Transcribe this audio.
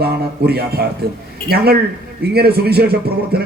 ഒരു യാഥാർത്ഥ്യം. ഞങ്ങൾ ഇങ്ങനെ സുവിശേഷ പ്രവർത്തനം.